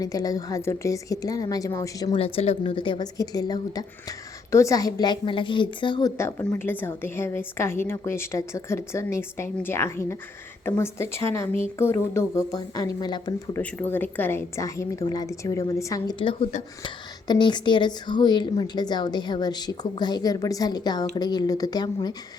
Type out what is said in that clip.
आणि त्याला हा जो ड्रेस घेतला ना, माझ्या मावशीच्या मुलाचं लग्न होतं तेव्हाच घेतलेला होता, तोच आहे ब्लॅक. मला घ्यायचा होता पण म्हटलं जाऊ दे, ह्यावेळेस काही नको एक्स्ट्राचा खर्च, नेक्स्ट टाईम जे आहे ना तर मस्त छान आम्ही करू दोघं पण. आणि मला पण फोटोशूट वगैरे करायचं आहे, मी तुम्हाला आधीच्या व्हिडिओमध्ये सांगितलं होतं, तर नेक्स्ट इयरच होईल. म्हटलं जाऊ दे, ह्या वर्षी खूप घाई गडबड झाली, गावाकडे गेलो होतो त्यामुळे.